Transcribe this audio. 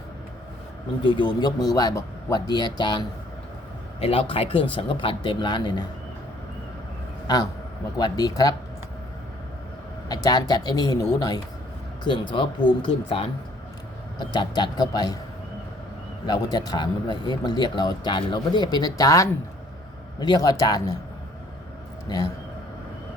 มันอยู่ๆยกมือไหว้บอกหวัดดีอาจารย์ ไอ้เราขายเครื่องสังฆภัณฑ์เต็มร้านเลยนะ อ้าวบอกหวัดดีครับ อาจารย์จัดไอ้นี่ให้หนูหน่อย เครื่องสรภูมิขึ้นศาล ก็จัดเข้าไป เราก็จะถามมันว่าเอ๊ะมันเรียกเราอาจารย์ เราไม่ได้เป็นอาจารย์ มันเรียกอาจารย์นะ